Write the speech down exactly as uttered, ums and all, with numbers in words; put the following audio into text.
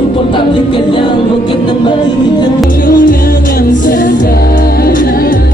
Komportable ka lang, huwag ka nang maingay. Ikaw lang ang sandalan.